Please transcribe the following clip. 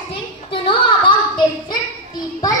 To know about different people.